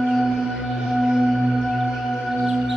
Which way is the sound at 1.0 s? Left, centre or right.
Centre.